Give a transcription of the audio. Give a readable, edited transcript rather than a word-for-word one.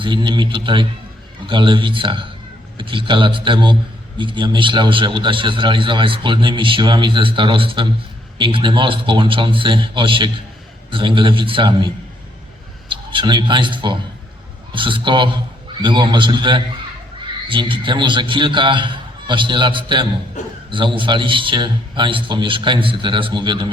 Innymi tutaj w Galewicach. Kilka lat temu nikt nie myślał, że uda się zrealizować wspólnymi siłami ze starostwem piękny most połączący Osiek z Węglewicami. Szanowni Państwo, to wszystko było możliwe dzięki temu, że kilka właśnie lat temu zaufaliście Państwo, mieszkańcy, teraz mówię do